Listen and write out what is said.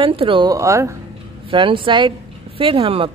7th रो और front side, फिर हम।